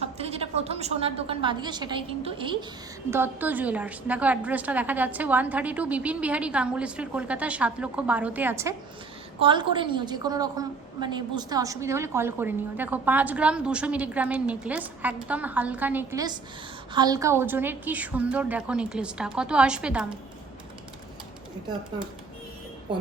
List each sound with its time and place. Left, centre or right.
0.0 s a woman's voice: right; by 20.1 s centre